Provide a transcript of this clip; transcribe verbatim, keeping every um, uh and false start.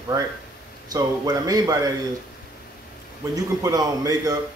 Right? So what I mean by that is when you can put on makeup.